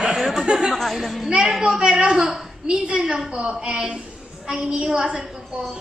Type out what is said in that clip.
Pero pag kumakain ng Meron po, pero minsan lang po. And ang iniiwasan ko po.